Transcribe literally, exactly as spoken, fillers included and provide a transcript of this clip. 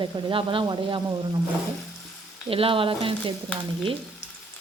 சேர்க்க வேண்டியது. அப்போ தான் உடையாமல் வரும் நம்மளுக்கு. எல்லா வாழைக்காயும் சேர்த்துக்கலாம் இன்றைக்கி.